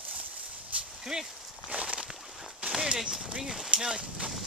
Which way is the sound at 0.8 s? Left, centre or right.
Centre.